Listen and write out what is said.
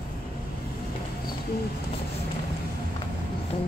So,